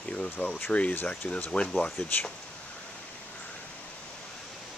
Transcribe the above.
Even with all the trees acting as a wind blockage.